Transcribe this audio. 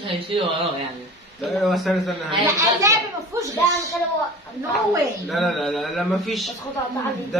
هيشيل وراه يعني. لا لا، استنى استنى. لا، اللعب ما فيهوش غش. لا أنا كده. No way. لا لا لا لا، لا، ما فيش. بس خد قطع. ده.